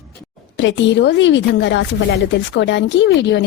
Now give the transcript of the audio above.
ప్రతిరోజు ఈ విధంగా రాశి ఫలాలు తెలుసుకోవడానికి వీడియోని